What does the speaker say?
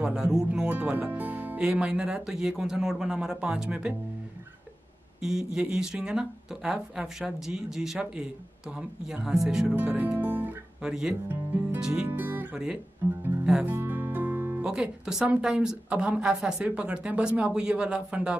वाला, root note वाला ए minor है, तो ये कौन सा नोट बना हमारा पांचवें पे, ई, ये ई स्ट्रिंग है ना, तो F, F sharp, G, G sharp, A, तो हम यहाँ से शुरू करेंगे और ये जी और ये एफ। ओके, तो समटाइम्स अब हम एफ ऐसे भी पकड़ते हैं, बस मैं आपको ये वाला फंडा।